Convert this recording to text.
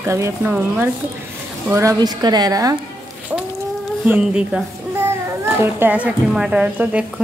का भी अपना होमवर्क, और अब इसका रह रहा हिंदी का। तो ऐसे टमाटर तो देखो।